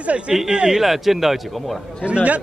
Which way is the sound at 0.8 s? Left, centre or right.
Centre.